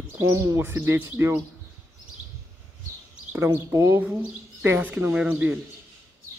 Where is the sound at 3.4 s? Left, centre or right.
Right.